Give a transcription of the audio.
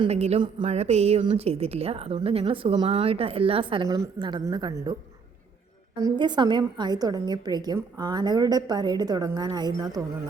ഉണ്ടെങ്കിലും മഴ പെയ്യുകയൊന്നും ചെയ്തിട്ടില്ല. അതുകൊണ്ട് ഞങ്ങൾ സുഖമായിട്ട് എല്ലാ സ്ഥലങ്ങളും നടന്ന് കണ്ടു. സന്ധ്യസമയം ആയി തുടങ്ങിയപ്പോഴേക്കും ആനകളുടെ പരേഡ് തുടങ്ങാനായി എന്നാണ് തോന്നുന്നത്.